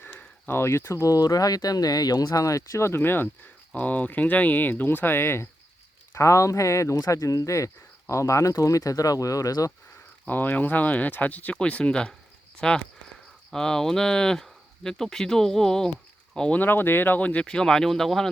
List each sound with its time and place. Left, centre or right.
0.0 s a sound: left
0.5 s speech: left
1.1 s speech: left
3.8 s speech: left
6.1 s speech: left
10.2 s speech: left
11.5 s speech: centre
16.6 s speech: left
17.4 s speech: centre